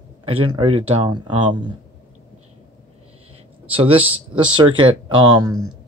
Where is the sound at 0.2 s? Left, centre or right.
Right.